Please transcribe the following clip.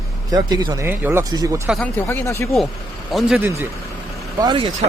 계약되기 전에 연락 주시고 차 상태 확인하시고 언제든지 빠르게 차.